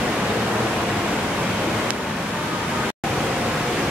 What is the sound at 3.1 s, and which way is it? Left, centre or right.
Pink noise, centre.